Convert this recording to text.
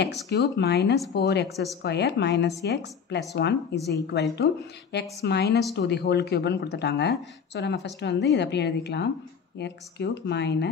X cube minus 4x square minus x plus 1 is equal to x minus 2 the whole க்யூப்னு கொடுத்துட்டாங்க. So நம்ம first வந்து இதை அப்படியே எழுதிக்கலாம். X cube minus.